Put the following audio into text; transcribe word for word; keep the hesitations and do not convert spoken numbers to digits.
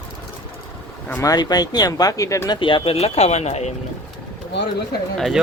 આ મારી પાસે ક્યાં પાકીટ જ નથી, આપણે લખાવાના છે એમને. મારે લખાય. આ જો.